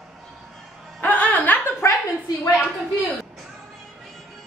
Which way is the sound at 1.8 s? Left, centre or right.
Left.